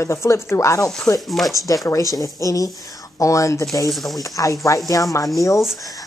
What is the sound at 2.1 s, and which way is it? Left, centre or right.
A woman's voice, left.